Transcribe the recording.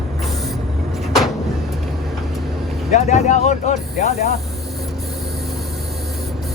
เดี๋ยว เดี๋ยว เดี๋ยว อ้น อ้น เดี๋ยว เดี๋ยว